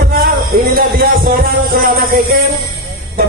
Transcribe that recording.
Inilah dia seorang Kelana Keken.